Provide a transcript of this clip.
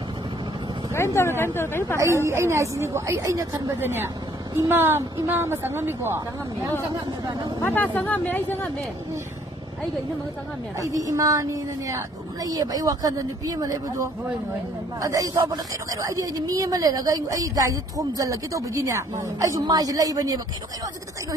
ꯀꯔꯤꯝ ꯇꯧꯔꯣꯏ, ꯀꯔꯤꯝ ꯇꯧꯔꯣꯏ, ꯀꯔꯤꯝ ꯄꯥꯈꯠꯂꯨ꯫ ꯑꯩꯅ ꯍꯥꯏꯁꯤꯅꯤꯀꯣ, ꯑꯩꯅ ꯈꯟꯕꯗꯅꯦ, ꯏꯃꯥ ꯑꯃ ꯆꯪꯉꯝꯃꯤꯀꯣ꯫ ꯆꯪꯉꯝꯃꯦ꯫ ꯃꯥꯇꯥ ꯆꯪꯉꯝꯃꯦ, ꯑꯩ ꯆꯪꯉꯝꯃꯦ꯫ ꯑꯩꯒ ꯏꯅꯝꯃꯒ ꯆꯪꯉꯝꯃꯦ꯫ ꯑꯩꯗꯤ ꯏꯃꯥꯅꯦꯅꯅꯦ ꯑꯗꯨꯝ ꯂꯩꯌꯦꯕ ꯑꯩ ꯋꯥꯈꯜꯗ ꯅꯨꯄꯤ ꯑꯃ ꯂꯩꯕꯗꯣ꯫ ꯍꯣꯏ, ꯍꯣꯏ꯫ ꯑꯗ ꯑꯩ ꯊꯧꯔꯛꯄꯗ ꯀꯩꯅꯣ, ꯀꯩꯅꯣ, ꯑꯩꯗꯤ ꯃꯤ ꯑꯃ ꯂꯩꯔꯒ ꯑꯩ ꯒꯥꯔꯤꯁꯦ ꯊꯣꯝꯖꯤꯜꯂꯛꯀꯦ ꯇꯧꯕꯒꯤꯅꯦ, ꯑꯩꯁꯨ ꯃꯥꯏꯁꯦ ꯂꯩꯕꯅꯦꯕ, ꯀꯩꯅꯣ, ꯀꯩꯅꯣ, ꯍꯧꯖꯤꯛꯀꯤꯗꯣ ꯀꯩꯅꯣ꯫